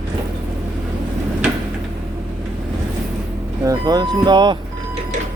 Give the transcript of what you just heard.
네, 수고하셨습니다.